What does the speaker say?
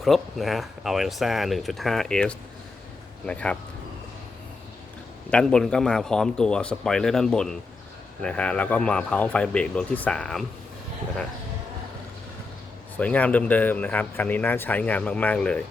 ครบนะฮะ Avanza 1.5 S นะครับ ด้านบนก็มาพร้อมตัวสปอยเลอร์ด้านบน นะฮะ แล้วก็มาพร้อมไฟเบรกดวงที่ 3 นะฮะ สวยงามเดิมๆนะครับ คันนี้น่าใช้งานมากๆเลย